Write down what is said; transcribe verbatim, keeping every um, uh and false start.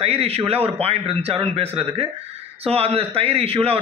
தயிர் இஷ்யூவில் ஒரு பாயிண்ட் இருந்துச்சு அருண் பேசுகிறதுக்கு. ஸோ அந்த தயிர் இஷ்யூவில் அவர்.